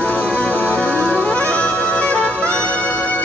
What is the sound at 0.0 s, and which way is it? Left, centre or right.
Music, left.